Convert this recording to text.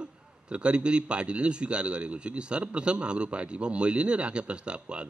तर करिब करिब पार्टीले नै स्वीकार गरेको छ कि सर्वप्रथम हाम्रो पार्टीमा मैले नै राखे प्रस्तावको आधार।